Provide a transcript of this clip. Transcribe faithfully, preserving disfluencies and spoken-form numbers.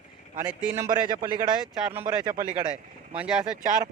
आणि तीन नंबर याच्या पलीकडे आहे, चार नंबर याच्या पलीकडे आहे. म्हणजे असं चार.